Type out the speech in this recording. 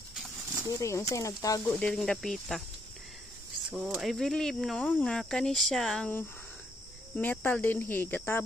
Diri unsay nagtago diring dapita. So I believe, no, nga kani siya ang metal dinhi gatab.